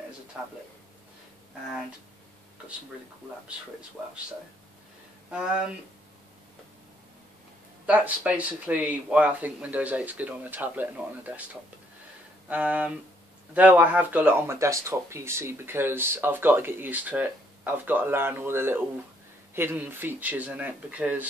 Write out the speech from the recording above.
As a tablet, and got some really cool apps for it as well. So that's basically why I think Windows 8 is good on a tablet and not on a desktop. Though I have got it on my desktop PC because I've got to get used to it. I've got to learn all the little hidden features in it because